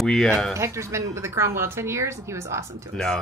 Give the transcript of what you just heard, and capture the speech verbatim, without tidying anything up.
We uh, Hector's been with the Cromwell ten years, and he was awesome to us. No.